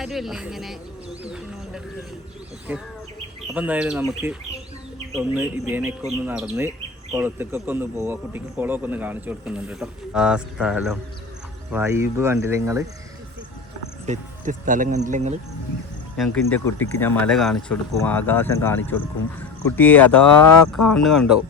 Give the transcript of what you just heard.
ഇങ്ങനെ. ഓക്കെ, അപ്പം എന്തായാലും നമുക്ക് ഒന്ന് ഇതേനൊക്കെ ഒന്ന് നടന്ന് കുളത്തേക്കൊക്കെ ഒന്ന് പോവാ. കുട്ടിക്ക് കുളമൊക്കെ ഒന്ന് കാണിച്ചു കൊടുക്കുന്നുണ്ട് കേട്ടോ. ആ സ്ഥലം വൈബ് കണ്ടില്ലേ നിങ്ങൾ? സെറ്റ് സ്ഥലം കണ്ടില്ലേ നിങ്ങൾ? ഞങ്ങൾക്ക് എന്റെ കുട്ടിക്ക് ഞാൻ മല കാണിച്ചു കൊടുക്കും, ആകാശം കാണിച്ചു കൊടുക്കും. കുട്ടിയെ അതാ കാണുക കണ്ടോ?